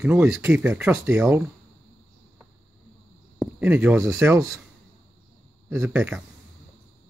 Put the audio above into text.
Can always keep our trusty old Energizer cells as a backup.